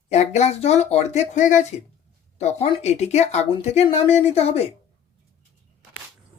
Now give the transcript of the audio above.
এক গ্লাস জল অর্ধেক হয়ে গেছে, তখন এটিকে আগুন থেকে নামিয়ে নিতে হবে।